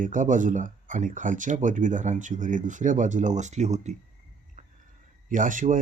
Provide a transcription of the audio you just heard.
एका बाजूला आणि खालच्या पदवीधरांची घरे दुसऱ्या बाजूला वसली होती. याशिवाय.